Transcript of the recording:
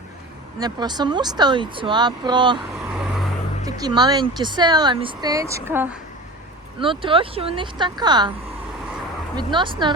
Не про саму столицю, а про такі маленькі села, містечка. Ну, трохи у них така відносна.